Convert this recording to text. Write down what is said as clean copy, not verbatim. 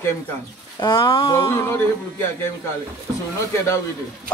Chemical. Bɔt wi nɔ de ebul gɛt chemical, so wi nɔ gɛt da we de.